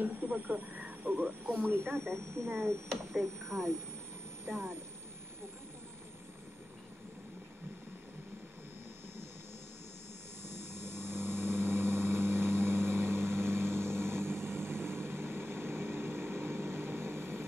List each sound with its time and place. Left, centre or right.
0.0 s speech: right
2.9 s speech: centre
4.5 s speech: right
10.4 s vehicle: right